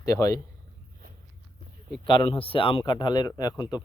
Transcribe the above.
হয়। কারণ হচ্ছে আম কাঁঠালের এখন তো।